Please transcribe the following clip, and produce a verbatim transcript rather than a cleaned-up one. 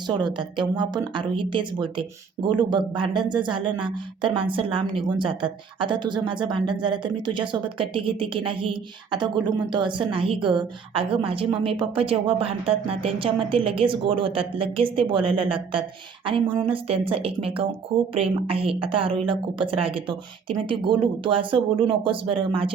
सोडवतात. तेव्हा पण आरोही तेच बोलते, गोलू बघ, भांडण जर झालं ना तर माणसं लांब निघून जातात. आता तुझं माझं भांडण झालं तर मी तुझ्यासोबत कट्टी घेते की नाही? आता गोलू म्हणतो, असं नाही गं, अगं माझे मम्मी पप्पा जेव्हा भांडतात ना त्यांच्यामध्ये लगेच गोड होतात, लगेच ते बोलायला लागतात आणि म्हणूनच त्यांचं एकमेकावर खूप प्रेम आहे. आता आरोहीला खूपच राग येतो. ती म्हणते, गोलू तू असं बोलू नकोस बरं, माझे.